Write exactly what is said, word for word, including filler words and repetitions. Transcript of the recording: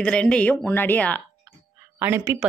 இது ரெண்டையும் முன்னாடியே அனுப்பி.